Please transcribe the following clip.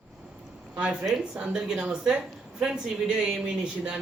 Hi friends, అందరికీ నమస్తే. Friends, ఈ వీడియో ఏమి నిషిందా.